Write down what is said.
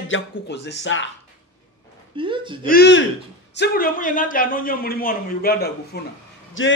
Ajja kukukozesa. Si buli omu yenna nti anoonya omulimu wano mu Uganda agufuna.